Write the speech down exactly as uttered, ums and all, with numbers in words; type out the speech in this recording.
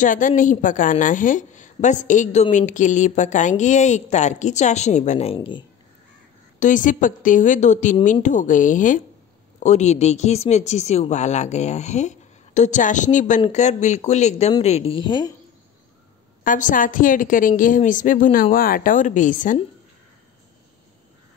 ज़्यादा नहीं पकाना है, बस एक दो मिनट के लिए पकाएंगे या एक तार की चाशनी बनाएंगे। तो इसे पकते हुए दो तीन मिनट हो गए हैं और ये देखिए इसमें अच्छी से उबाल आ गया है। तो चाशनी बनकर बिल्कुल एकदम रेडी है। अब साथ ही ऐड करेंगे हम इसमें भुना हुआ आटा और बेसन।